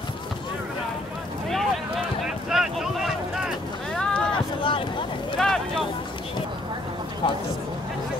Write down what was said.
That's a lot of butter.